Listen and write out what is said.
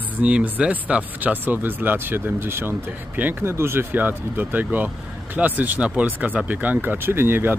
Z nim zestaw wczasowy z lat 70. Piękny duży Fiat i do tego klasyczna polska zapiekanka, czyli nie wiadomo.